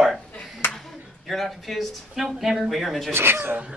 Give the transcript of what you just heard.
You're not confused? Nope, never. Well, you're a magician, so.